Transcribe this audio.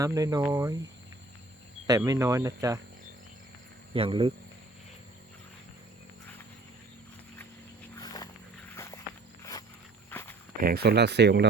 ำน้อยๆ แต่ไม่น้อยนะจ๊ะ อย่างลึก แผงโซลาร์เซลล์ของเรา